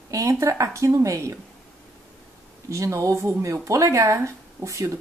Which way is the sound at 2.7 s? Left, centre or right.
Right.